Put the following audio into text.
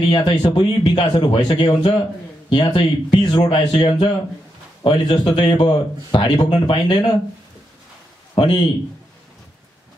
यहाँ चाहिँ सबै विकासहरू भइसकेको हुन्छ। यहाँ चाहिँ पिच रोड आइसकेको हुन्छ। अहिले जस्तो चाहिँ अब भारी बोक्न पनि पाइँदैन। अनि।